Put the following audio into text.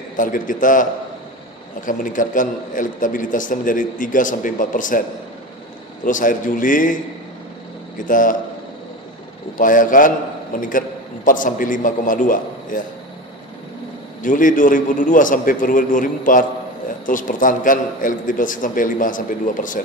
Target kita akan meningkatkan elektabilitasnya menjadi 3-4%. Terus akhir Juli kita upayakan meningkat 4-5,2 ya. Juli 2022 sampai Februari 2004 ya, terus pertahankan elektabilitas sampai 5-2%.